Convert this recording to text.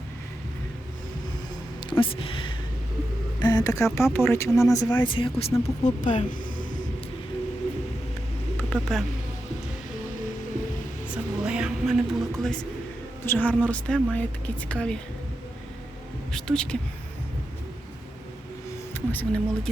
Ось така папороть, вона називається якось на букву П. ППП. Забула я. У мене було колись, дуже гарно росте, має такі цікаві штучки. Ось вони молоді.